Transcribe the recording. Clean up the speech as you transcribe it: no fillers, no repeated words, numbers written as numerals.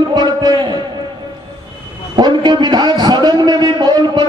पड़ते हैं, उनके विधायक सदन में भी बोल पड़ते।